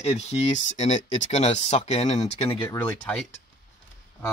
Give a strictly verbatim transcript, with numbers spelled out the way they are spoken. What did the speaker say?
Adhese, and it, it's gonna suck in and it's gonna get really tight.